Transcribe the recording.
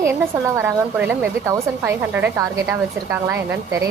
என்ன சொல்ல வராங்கன்னு புரியல. மேபி 1500 டார்கெட்டாக வச்சிருக்காங்களா என்னன்னு தெரியல.